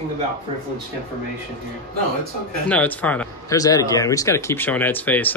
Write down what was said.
About privileged information here. No, it's okay. No, it's fine. There's Ed again. We just got to keep showing Ed's face.